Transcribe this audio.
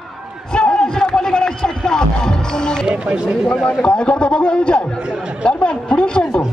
सीमारेषेच्या पलीकडे षटकार. काय करतो बघूया विजय. दरम्यान पुढील चेंडू.